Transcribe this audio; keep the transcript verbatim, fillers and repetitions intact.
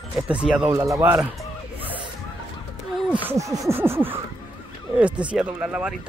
Este sí ya dobla la vara. Este sí ya dobla la varita.